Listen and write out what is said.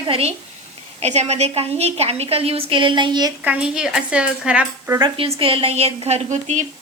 घरी. याच्यामध्ये काहीही केमिकल यूज केलेलं नाही आहेत, काहीही असं खराब प्रोडक्ट यूज केलेलं नाही आहेत. घरगुती.